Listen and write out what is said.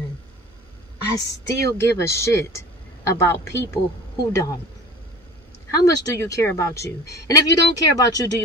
I still give a shit about people who don't. How much do you care about you? And if you don't care about you, do you